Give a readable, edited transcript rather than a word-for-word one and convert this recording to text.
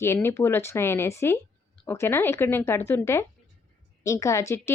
ఎన్ని పూలు వచ్చినాయి అనేసి. ఓకేనా? ఇక్కడ నేను కడుతుంటే ఇంకా చిట్టి.